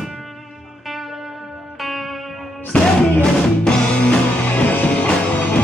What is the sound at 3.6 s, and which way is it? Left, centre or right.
Music, centre.